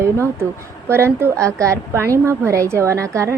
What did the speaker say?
નહોતું, પરંતુ આ કાર પાણીમાં ભરાઈ જવાના કારણે.